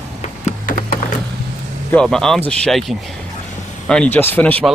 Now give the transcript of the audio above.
God, my arms are shaking. I only just finished my